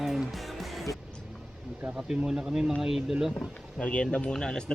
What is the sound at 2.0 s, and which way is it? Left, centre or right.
Speech, centre.